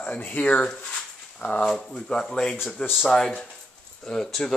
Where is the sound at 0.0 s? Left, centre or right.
Left.